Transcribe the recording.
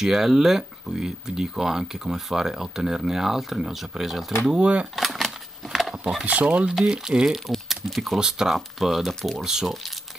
Poi vi dico anche come fare a ottenerne altre, ne ho già prese altre due a pochi soldi, e un piccolo strap da polso.